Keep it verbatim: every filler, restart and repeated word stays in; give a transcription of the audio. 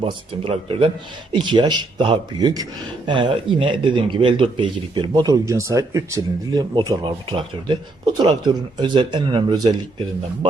Bahsettiğim traktörden iki yaş daha büyük. Ee, yine dediğim gibi elli dört beygirlik bir motor gücüne sahip üç silindirli motor var bu traktörde. Bu traktörün özel en önemli özelliklerinden